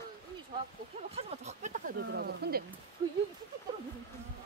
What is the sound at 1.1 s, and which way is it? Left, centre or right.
Speech, right.